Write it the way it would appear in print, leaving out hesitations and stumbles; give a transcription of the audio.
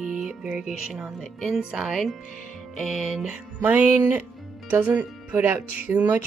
Variegation on the inside, and mine doesn't put out too much.